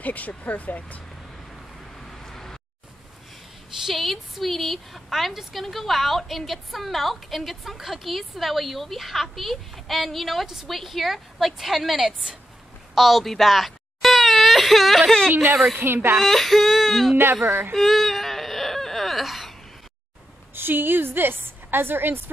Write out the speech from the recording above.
Picture perfect. Shade, sweetie, I'm just gonna go out and get some milk and get some cookies so that way you'll be happy. And you know what, just wait here like 10 minutes. I'll be back. But she never came back. Never. She used this as her inspiration.